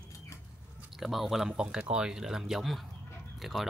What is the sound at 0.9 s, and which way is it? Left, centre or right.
Speech, centre.